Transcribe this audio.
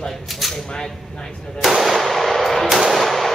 Like, okay, my 9 to 11.